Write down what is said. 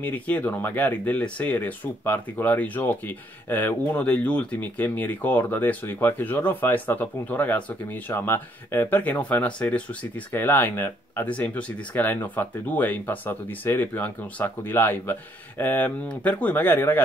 Mi richiedono magari delle serie su particolari giochi. Uno degli ultimi che mi ricordo adesso di qualche giorno fa è stato appunto un ragazzo che mi diceva: ma perché non fai una serie su City Skyline? Ad esempio City Skyline ne ho fatte due in passato di serie, più anche un sacco di live. Per cui magari, ragazzi,